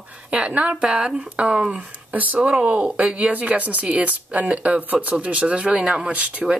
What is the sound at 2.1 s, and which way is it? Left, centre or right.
Speech, right.